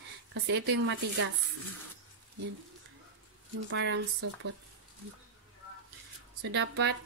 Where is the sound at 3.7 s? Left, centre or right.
Right.